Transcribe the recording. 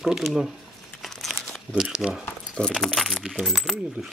Продано. Дійшла старт від гривні, дійшла.